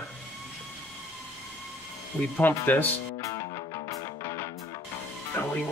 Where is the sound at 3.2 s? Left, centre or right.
Left.